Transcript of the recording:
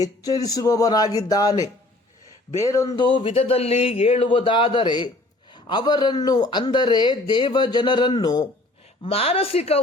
ಎಚ್ಚರಿಸುವವನಾಗಿದ್ದಾನೆ. ಬೇರೊಂದು ವಿಧದಲ್ಲಿ ಹೇಳುವುದಾದರೆ, ಅವರನ್ನು, ಅಂದರೆ ದೇವಜನರನ್ನು ಮಾನಸಿಕ.